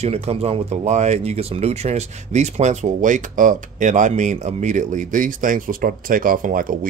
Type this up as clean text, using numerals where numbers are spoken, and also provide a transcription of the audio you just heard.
Unit comes on with the light and you get some nutrients, these plants will wake up, and I mean immediately. These things will start to take off in like a week.